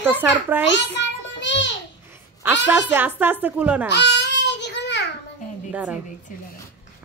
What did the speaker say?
তো সারপ্রাইজ। আস্তে আস্তে আস্তে আস্তে কুলো না, দাঁড়াও।